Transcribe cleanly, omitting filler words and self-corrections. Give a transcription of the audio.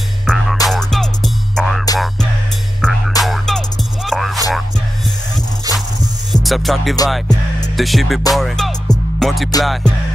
Subtract, divide, this shit be boring. Multiply.